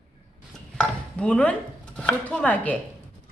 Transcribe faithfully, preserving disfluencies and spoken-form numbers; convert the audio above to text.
무는 도톰하게.